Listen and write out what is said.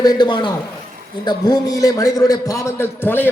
வேண்டுமானால், இந்த பூமியிலே மனிதனுடைய பாவங்கள் தொலைய.